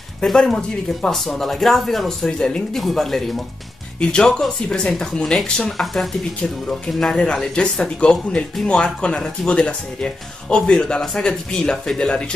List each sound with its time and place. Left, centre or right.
0.2 s speech: centre
2.2 s speech: centre
2.7 s speech: centre
8.0 s speech: left